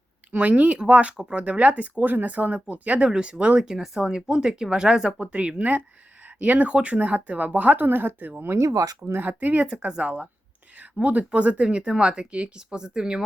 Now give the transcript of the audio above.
Мені важко продивлятись кожен населений пункт. Я дивлюсь великі населені пункти, які вважаю за потрібне. Я не хочу негатива. Багато негативу. Мені важко. В негативі я це казала. Будуть позитивні тематики, якісь позитивні.